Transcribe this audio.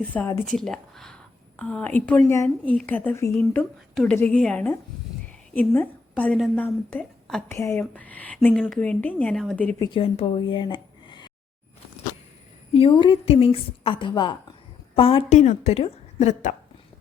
സാധിച്ചില്ല. ഇപ്പോൾ ഞാൻ ഈ കഥ വീണ്ടും തുടരുകയാണ്. ഇന്ന് 11-ാമത്തെ അധ്യായം നിങ്ങൾക്ക് വേണ്ടി ഞാൻ അവതരിപ്പിക്കുവാൻ പോവുകയാണ്. യൂറിത്തിമിക്സ് അഥവാ പാട്ടിനൊത്തൊരു നൃത്തം.